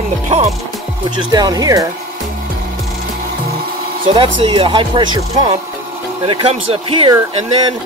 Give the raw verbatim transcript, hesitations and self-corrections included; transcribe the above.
The pump, which is down here. So that's the uh, high pressure pump, and it comes up here, and then